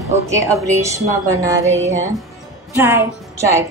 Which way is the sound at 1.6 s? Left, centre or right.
Right.